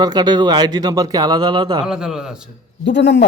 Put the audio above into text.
কার্ডের ID number কি আলাদা আলাদা? আলাদা আলাদা আছে। দুটো নাম্বার।